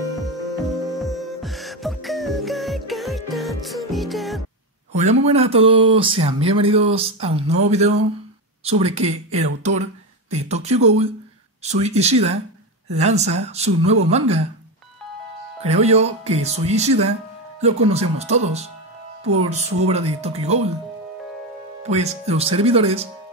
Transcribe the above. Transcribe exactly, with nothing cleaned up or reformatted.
Hola, muy buenas a todos, sean bienvenidos a un nuevo video sobre que el autor de Tokyo Ghoul, Sui Ishida, lanza su nuevo manga. Creo yo que Sui Ishida lo conocemos todos por su obra de Tokyo Ghoul, pues los servidores